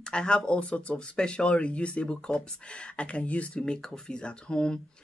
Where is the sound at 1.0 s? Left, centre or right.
Left.